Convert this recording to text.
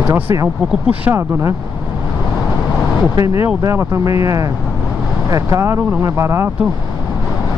Então assim, é um pouco puxado, né? O pneu dela também é caro, não é barato.